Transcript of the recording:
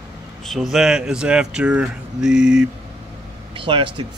So that is after the plastic